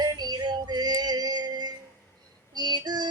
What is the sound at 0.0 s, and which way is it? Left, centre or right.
Music, right.